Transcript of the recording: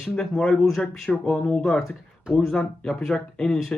Şimdi moral bozacak bir şey yok. Olan oldu artık. O yüzden yapacak en iyi şey